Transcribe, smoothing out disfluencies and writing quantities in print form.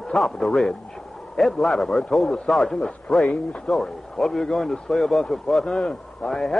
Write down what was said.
Top of the ridge, Ed Latimer told the sergeant a strange story. What were you going to say about your partner? I